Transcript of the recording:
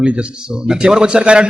Only just so. ఈ చివరికి వచ్చేసరికి ఆయన.